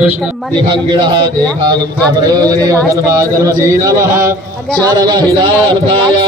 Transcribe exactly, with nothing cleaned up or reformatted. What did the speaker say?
मन एकदम खुश हो गया। आप वीडियो को लास्ट तक जरूर देखिएगा। अगर आपको पसंद आए तो लाइक।